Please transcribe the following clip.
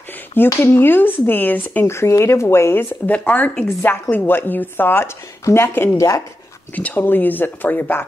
You can use these in creative ways that aren't exactly what you thought. Neck and deck, you can totally use it for your back.